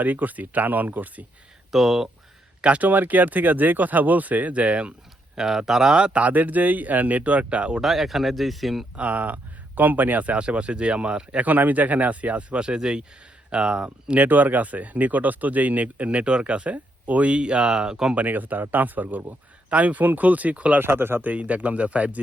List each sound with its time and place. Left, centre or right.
0.0 s speech: right
1.7 s speech: centre
2.6 s speech: right
2.8 s speech: right
5.4 s speech: centre
6.1 s speech: right
7.8 s speech: centre
9.0 s speech: right
11.4 s speech: right; by 14.2 s centre
14.2 s speech: right; by 18.1 s centre
18.1 s speech: right
20.8 s speech: right
21.3 s speech: right